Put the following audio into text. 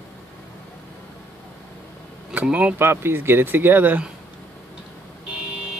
Come on, puppies, get it together.